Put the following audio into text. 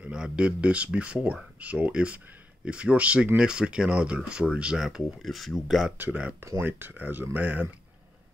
And I did this before. So if your significant other, for example, if you got to that point as a man,